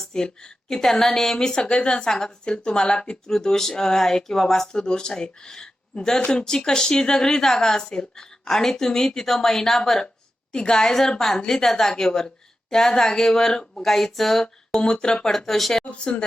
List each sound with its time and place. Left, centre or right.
0.0 s a woman's voice: centre
15.8 s speech: left